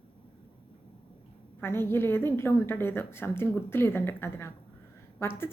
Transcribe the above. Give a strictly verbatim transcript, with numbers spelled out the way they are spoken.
పని అయ్యలేదు, ఇంట్లో ఉంటాడు, ఏదో సంథింగ్ గుర్తులేదండి అది నాకు. వర్త.